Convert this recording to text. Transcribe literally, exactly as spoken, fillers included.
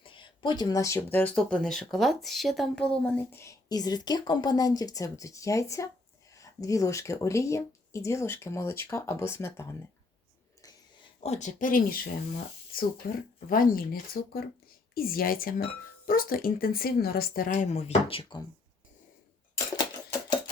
Потім у нас ще буде розтоплений шоколад, ще там поломаний. Із рідких компонентів це будуть яйця, дві ложки олії і дві ложки молочка або сметани. Отже, перемішуємо цукор, ванільний цукор із яйцями, просто інтенсивно розтираємо вінчиком.